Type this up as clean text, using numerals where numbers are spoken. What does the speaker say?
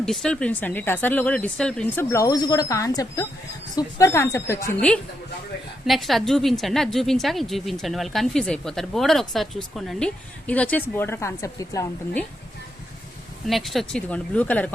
Digital prints అండి. టసర్లో కూడా digital prints, blouse కూడా concept super concept వచ్చింది. నెక్స్ట్ అది చూపించండి, అది చూపించాక ఇది చూపించండి, వాళ్ళు కన్ఫ్యూజ్ అయిపోతారు. బోర్డర్ ఒకసారి చూసుకోండి. ఇది వచ్చేసి బోర్డర్ కాన్సెప్ట్ ఇట్లా ఉంటుంది. నెక్స్ట్ వచ్చి ఇదిగోండి బ్లూ కలర్.